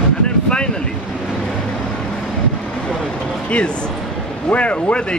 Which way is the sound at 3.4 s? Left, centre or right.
Left.